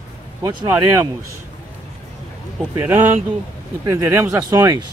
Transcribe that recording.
Continuaremos operando, empreenderemos ações.